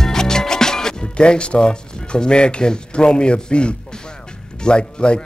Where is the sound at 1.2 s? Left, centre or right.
Left.